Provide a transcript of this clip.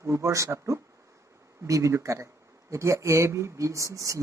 পূৰ্বৰ চাপটোক বি বিন্দুত কাটে। এতিয়া AB, BC, C.